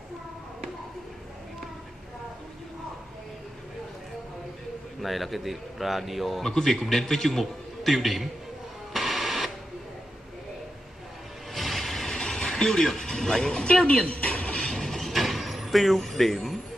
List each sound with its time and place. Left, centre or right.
5.0 s speech: centre
6.4 s a man's voice: centre
8.9 s printer: centre
11.5 s music: centre
12.4 s mechanisms: centre
12.8 s speech: centre
13.7 s speech: left
14.0 s a sound: left
14.7 s train: centre
15.2 s vehicle: centre